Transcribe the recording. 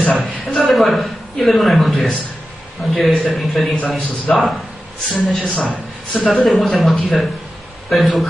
Într-adevăr, ele nu ne mântuiesc. Mântuirea este prin credința în Iisus, dar sunt necesare. Sunt atât de multe motive pentru